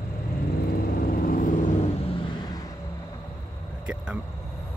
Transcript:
Okay.